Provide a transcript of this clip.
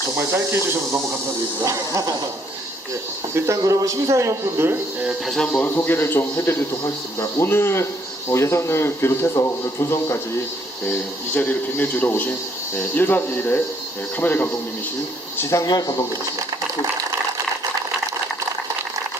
정말 짧게 해주셔서 너무 감사드립니다. 예, 일단 그러면 심사위원분들 다시 한번 소개를 좀 해드리도록 하겠습니다. 오늘 예선을 비롯해서 오늘 본선까지 이 자리를 빛내주러 오신 1박 2일의 카메라 감독님이신 지상열 감독님이십니다. 박수.